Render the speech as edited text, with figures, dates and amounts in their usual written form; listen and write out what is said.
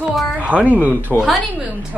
Honeymoon tour. Honeymoon tour.